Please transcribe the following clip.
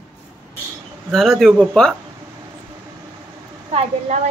झाला देव बाप्पा. काजल.